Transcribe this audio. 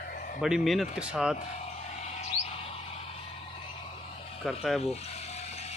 बड़ी मेहनत के साथ करता है वो।